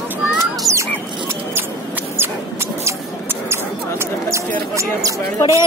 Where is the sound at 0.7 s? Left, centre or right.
Centre.